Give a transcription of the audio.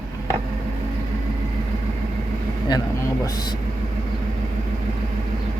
Yan mga boss.